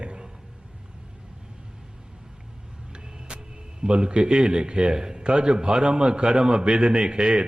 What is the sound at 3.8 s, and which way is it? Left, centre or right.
A man's voice, right.